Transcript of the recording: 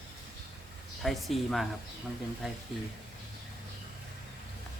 Type C มาครับ มันเป็น Type C.